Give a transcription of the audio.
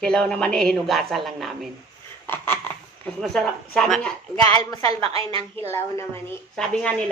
Hilaw naman eh, hinugasan lang namin. Mas masarap. Sabi nga, Gaalmusal ba kayo ng hilaw na mani? Sabi nga nila,